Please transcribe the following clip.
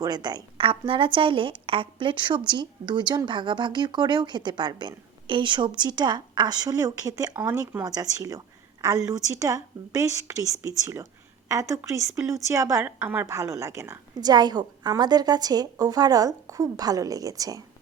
করে দেয়। আপনারা চাইলে এক প্লেট সবজি দুজন ভাগাভাগি করেও খেতে পারবেন। এই সবজিটা আসলেও খেতে অনেক মজা ছিল, আর লুচিটা বেশ ক্রিস্পি ছিল। এত ক্রিস্পি লুচি আবার আমার ভালো লাগে না। যাই হোক, আমাদের কাছে ওভারঅল খুব ভালো লেগেছে।